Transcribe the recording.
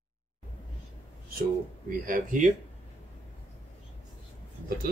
So we have here button.